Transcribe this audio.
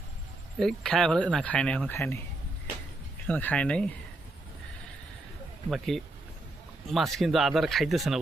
এই খায় ফেলে না, খায় নাই, এখন খায়নি, এখন খায় নাই। বাকি মাছ কিন্তু আদার খাইতেছে না।